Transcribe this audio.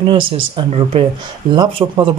Diagnosis and repair laptop motherboard.